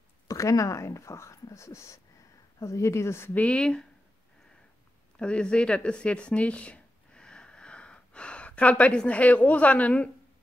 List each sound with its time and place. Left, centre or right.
0.3 s speech: left
3.3 s speech: centre
5.2 s speech: centre